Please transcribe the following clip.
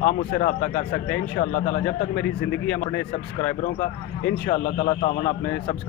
आप मुझसे राब्ता कर सकते हैं। इंशाअल्लाह ताला जब तक मेरी ज़िंदगी है, अपने सब्सक्राइबरों का इंशाअल्लाह ताला तआवुन अपने।